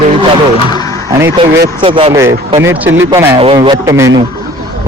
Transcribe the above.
चालू आहे आणि इथं व्हेजचं चालू आहे. पनीर चिल्ली पण आहे वाटतं मेनू.